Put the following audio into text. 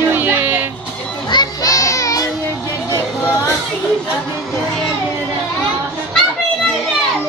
New Year.